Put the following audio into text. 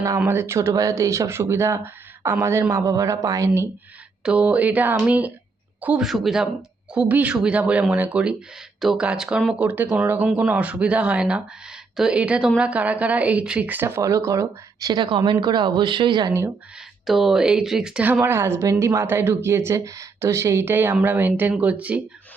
আমাদের ছোটোবেলাতে এইসব সুবিধা আমাদের মা বাবারা পায়নি। তো এটা আমি খুব সুবিধা, খুবই সুবিধা বলে মনে করি। তো কাজকর্ম করতে কোনো রকম কোনো অসুবিধা হয় না। তো এটা তোমরা কারা কারা এই ট্রিক্সটা ফলো করো সেটা কমেন্ট করে অবশ্যই জানিও। তো এই ট্রিক্সটা আমার হাজব্যান্ডই মাথায় ঢুকিয়েছে, তো সেইটাই আমরা মেনটেন করছি।